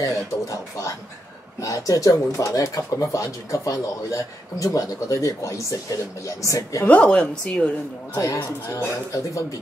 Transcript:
係倒頭飯。啊！即係將碗飯咧吸咁樣反轉吸翻落去咧，咁中國人就覺得呢啲係鬼食嘅，就唔係人食嘅。係咩？我又唔知喎呢樣嘢，我真係先知。係啊，有啲分別。